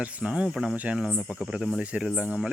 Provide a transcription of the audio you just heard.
நாம இப்போ நம்ம சேனலில் வந்து பார்க்க போகிறது மலை சீரியல் தாங்க. மலை.